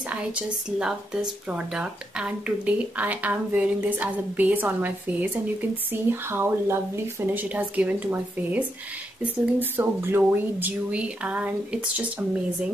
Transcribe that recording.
I just love this product, and today I am wearing this as a base on my face, and you can see how lovely finish it has given to my face. It's looking so glowy, dewy, and it's just amazing.